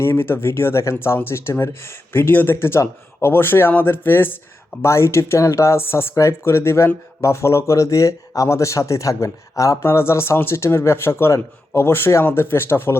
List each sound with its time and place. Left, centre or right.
0.0 s speech: left